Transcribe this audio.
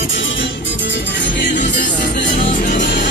Que no sé si se lo.